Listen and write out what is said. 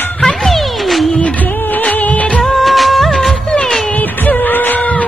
Honey.